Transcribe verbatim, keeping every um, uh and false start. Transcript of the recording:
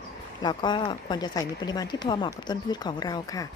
เราก็ควรจะใส่ในปริมาณที่พอเหมาะกับต้นพืชของเราค่ะ